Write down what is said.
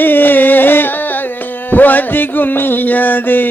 போற்றி கும்மியது.